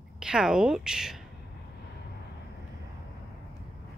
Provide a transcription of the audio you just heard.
Couch.